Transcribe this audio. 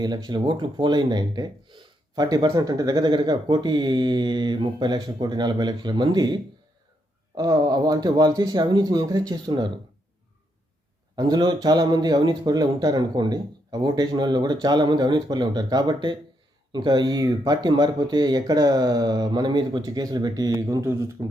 లక్షల ఓట్లు పోలైనాయంటే 40% అంటే దగ్గర దగ్గరగా 1,30,00,000, 1,40,00,000 మంది అంటే వాళ్ళు చేసే అవినీతిని ఎంకరేజ్ చేస్తున్నారు. అందులో చాలామంది అవినీతి పరులే ఉంటారనుకోండి. ఆ ఓటు వేసిన వాళ్ళు కూడా చాలామంది అవినీతి పరులే ఉంటారు. కాబట్టి ఇంకా ఈ పార్టీ మారిపోతే ఎక్కడ మన మీదకి వచ్చి కేసులు పెట్టి గొంతు చూసుకుంటారు.